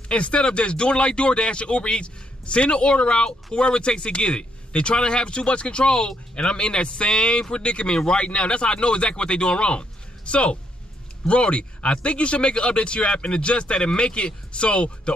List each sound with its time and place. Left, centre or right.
0.1 s speech: left